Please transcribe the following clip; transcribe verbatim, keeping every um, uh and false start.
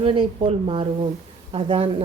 போல் மாறுவோம். அதான்.